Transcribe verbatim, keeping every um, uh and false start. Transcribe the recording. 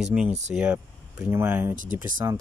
Изменится. Я принимаю антидепрессанты.